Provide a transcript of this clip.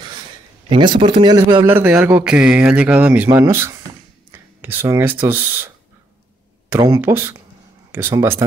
En esta oportunidad les voy a hablar de algo que ha llegado a mis manos, que son estos trompos, que son bastante